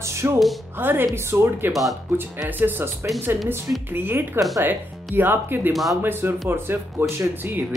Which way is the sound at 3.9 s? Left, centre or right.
Right.